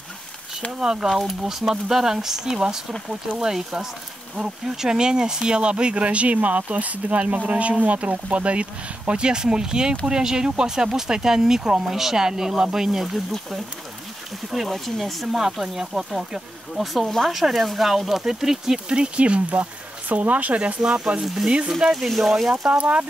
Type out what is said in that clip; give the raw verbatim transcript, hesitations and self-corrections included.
Čia va gal bus, mat dar ankstyvas truputį laikas. Rugpjūčio mėnesį jie labai gražiai matosi, galima gražių nuotraukų padaryt. O tie smulkieji, kurie ežeriukuose bus, tai ten mikromaišeliai labai nedidukai. Tai tikrai va čia nesimato nieko tokio. O saulašarės gaudo, tai priki, prikimba. Saulašarės lapas blizga, vilioja tą vabzdį.